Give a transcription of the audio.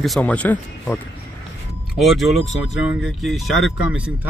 You so much. Okay. और जो लोग सोच रहे होंगे कि शारिफ का मिसिंग था।